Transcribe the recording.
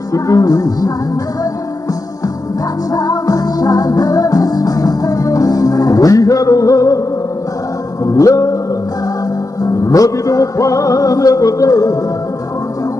To do. We had a love, love, love you don't find every day.